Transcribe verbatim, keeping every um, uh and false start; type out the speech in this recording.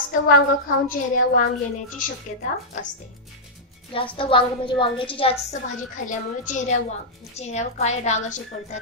जास्त वांग खाऊन चेहऱ्यावर वांग येण्याची शक्यता असते. जास्त वांग म्हणजे वांग्याची जास्त भाजी खाल्ल्यामुळे चेहऱ्यावर वांग, चेहऱ्यावर काळे डाग असे पडतात.